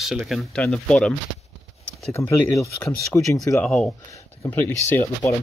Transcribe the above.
Silicone down the bottom to completely, it'll come squidging through that hole to completely seal up the bottom.